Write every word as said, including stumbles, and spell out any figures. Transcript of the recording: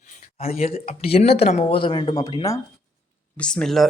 அது எது அப்படி என்னத்தை நம்ம ஓத வேண்டும் அப்படின்னா, பிஸ்மில்லா.